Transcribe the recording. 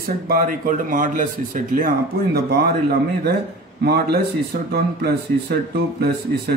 Z bar equal to modulus z இல்லையா? அப்போ இந்த பார் இல்லாமல் இதை modulus z1 plus z2 plus z.